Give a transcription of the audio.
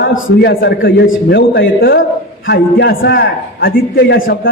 सूर्यासारखं यश मिळवता येतं. हा इतिहास आहे. आदित्य या शब्दात.